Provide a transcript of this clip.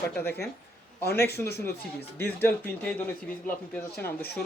দেখেন, অনেক সুন্দর সুন্দর three piece, digital প্রিন্টে এই ধরনের থ্রি পিসগুলো আপনি পেয়ে যাচ্ছেন আমাদের।